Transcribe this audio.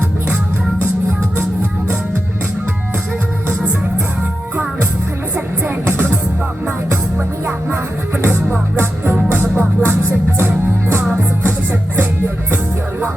ความสัมพันธ์ไม่ชัดเจนวันนี้บอกมาอีกวันไม่อยากมาวันนี้บอกรักอีกวันมาบอกรักชัดเจนความสัมพันธ์ไม่ชัดเจนเดี๋ยวจริงเดี๋ยวหลอก